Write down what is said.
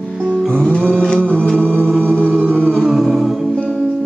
Ooh.